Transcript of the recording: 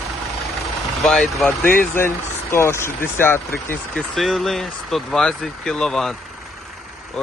2,2 дизель, 163 кінські сили, 120 кВт.